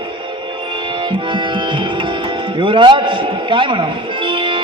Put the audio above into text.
युवराज. काय म्हणा?